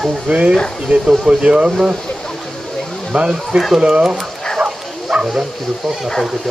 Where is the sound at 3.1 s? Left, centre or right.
Right.